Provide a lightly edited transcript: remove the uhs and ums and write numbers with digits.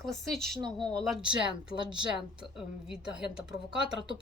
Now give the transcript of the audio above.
Класичного L'Agent від агента-провокатора.